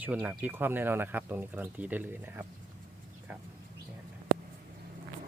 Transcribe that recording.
ชนหนักพลิกคว่ำแน่นอนนะครับ ตรงนี้การันตีได้เลยนะครับ ครับเนี่ย